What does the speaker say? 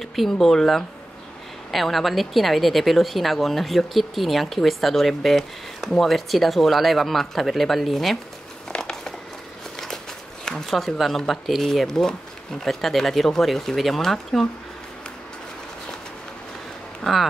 Pinball è una pallettina, vedete, pelosina con gli occhiettini, anche questa dovrebbe muoversi da sola, lei va matta per le palline. Non so se vanno batterie, boh, aspettate, la tiro fuori così vediamo un attimo. Ah,